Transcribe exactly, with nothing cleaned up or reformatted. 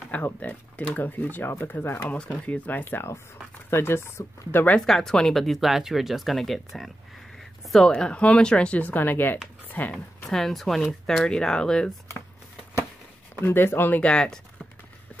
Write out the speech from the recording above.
I hope that didn't confuse y'all because I almost confused myself. So just the rest got twenty, but these last two are just gonna get ten. So uh, home insurance is gonna get ten, ten, twenty, thirty dollars. And this only got